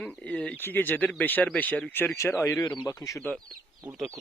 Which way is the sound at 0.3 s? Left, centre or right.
Left.